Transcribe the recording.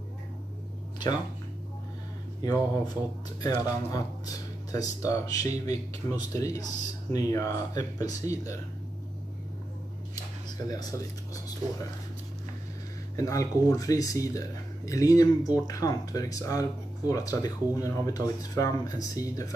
Tjena! Jag har fått äran att testa Kivik Musteris nya äppelcider. Jag ska läsa lite vad som står här. En alkoholfri cider. I linje med vårt hantverksarv och våra traditioner har vi tagit fram en cider för